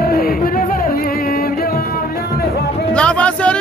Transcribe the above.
L'enfant chéri.